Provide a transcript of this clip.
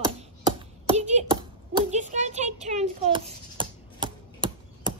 We just gotta take turns 'cause.